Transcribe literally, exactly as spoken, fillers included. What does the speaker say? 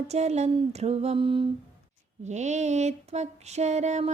ధ్రువం. ఏ త్వక్షరమ.